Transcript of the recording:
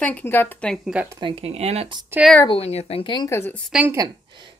Thinking, got to thinking, got to thinking. And it's terrible when you're thinking because it's stinking.